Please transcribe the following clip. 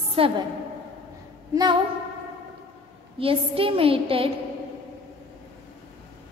7. Now estimated.